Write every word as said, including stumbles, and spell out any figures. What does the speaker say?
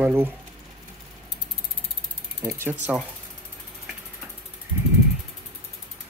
Alu. Đấy, trước sau.